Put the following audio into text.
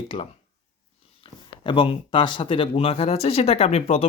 লিখলাম এবং তার সাথে এটা গুণাকার আছে, সেটাকে আপনি প্রথম।